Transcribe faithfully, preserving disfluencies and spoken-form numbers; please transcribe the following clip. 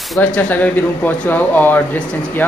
तो guys just अभी अभी रूम पहुंच चुका हूँ और ड्रेस चेंज किया।